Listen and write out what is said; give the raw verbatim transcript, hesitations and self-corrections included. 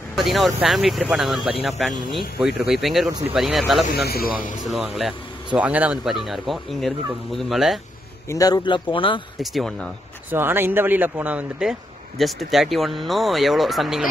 பார்த்தீங்கன்னா ஒரு ஃபேமிலி ட்ரிப்பாக நாங்கள் வந்து பார்த்தீங்கன்னா பிளான் பண்ணி போயிட்டு இருக்கோம். இப்போ எங்கே இருக்கோம்னு சொல்லி பார்த்தீங்கன்னா தலக்குந்தான்னு சொல்லுவாங்க சொல்லுவாங்களே, ஸோ அங்கே தான் வந்து பார்த்தீங்கன்னா இருக்கும். இங்கேருந்து இப்போ முதுமலை இந்த ரூட்டில் போனால் சிக்ஸ்டி ஒன்னா. ஸோ ஆனால் இந்த வழியில் போனால் வந்துட்டு ஜஸ்ட் தேர்ட்டி ஒன்னும் எவ்வளோ சம்திங்கில்.